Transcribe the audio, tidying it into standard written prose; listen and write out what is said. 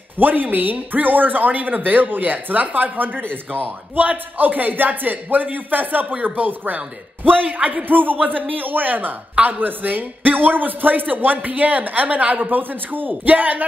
What do you mean? Pre-orders aren't even available yet, so that 500 is gone. What? Okay, that's it. One of you fess up or you're both grounded. Wait, I can prove it wasn't me or Emma. I'm listening. The order was placed at 1 p.m. Emma and I were both in school. Yeah, and